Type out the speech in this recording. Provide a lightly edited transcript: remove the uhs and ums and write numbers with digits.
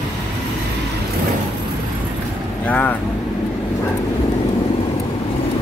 Yan.